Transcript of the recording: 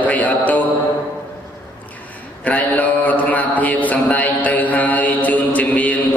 ភ័យអត់ទោសក្រែងលោអាត្មាភាពសម្ដែងទៅហើយជូនជាមាន។